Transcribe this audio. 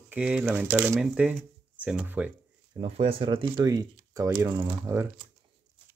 Que lamentablemente se nos fue. Se nos fue hace ratito y caballero nomás. A ver.